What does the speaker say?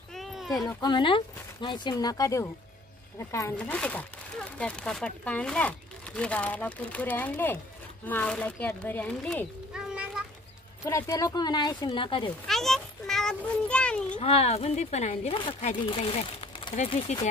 ते लोक म्हणा आईशिम नका देऊ. आता काय आणलं माहिती का? चटका पटका आणला, हे बाळाला कुरकुरे आणले, मावला कॅडबरी आणली. तुला ते लोक म्हणा आईशिम नका देऊ. हा, बुंदी पण आणली बरं का खाली. बाई बाई बाई, पिशी.